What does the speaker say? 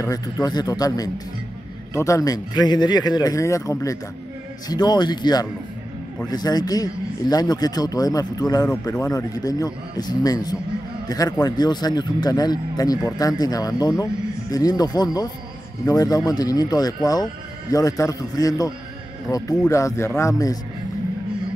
Reestructurarse totalmente. Totalmente. Reingeniería general. Reingeniería completa. Si no, es liquidarlo. Porque ¿saben qué? El daño que ha hecho Autodema al futuro del agro peruano arequipeño es inmenso. Dejar 42 años un canal tan importante en abandono, teniendo fondos y no haber dado un mantenimiento adecuado y ahora estar sufriendo roturas, derrames.